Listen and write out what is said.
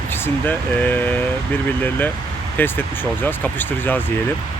İkisini de birbirleriyle test etmiş olacağız, kapıştıracağız diyelim.